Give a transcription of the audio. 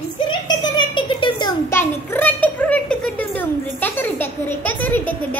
ரிட்டக்கு ரிட்டக்கு டும் டும் டனக்கு ரிட்டக்கு ரிட்டக்கு டும் டும் ரிட்டக்கு ரிட்டக்கு ரிட்டக்கு ரிட்டக்கு.